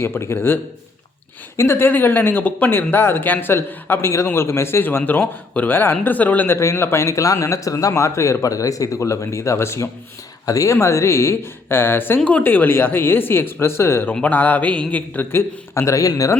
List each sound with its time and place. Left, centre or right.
0.0 s a man's voice: left
6.6 s a man's voice: left
10.4 s a man's voice: left
14.1 s speech: left